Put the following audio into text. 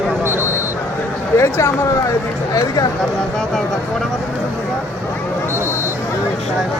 এই যে আমার এদিকে।